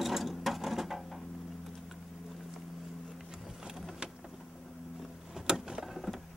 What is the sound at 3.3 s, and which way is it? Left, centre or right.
Vehicle, centre.